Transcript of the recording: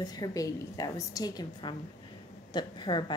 With her baby that was taken from her by.